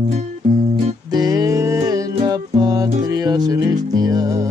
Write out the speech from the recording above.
de la patria celestial.